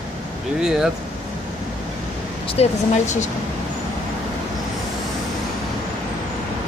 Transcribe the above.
Привет. Что это за мальчишка?